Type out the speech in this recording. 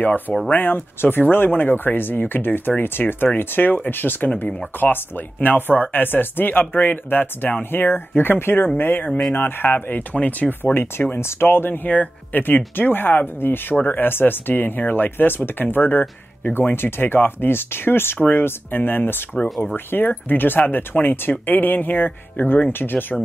DDR4 RAM. So if you really want to go crazy, you could do 32, 32. It's just going to be more costly. Now for our SSD upgrade, that's down here. Your computer may or may not have a 2242 installed in here. If you do have the shorter SSD in here like this with the converter, you're going to take off these two screws and then the screw over here. If you just have the 2280 in here, you're going to just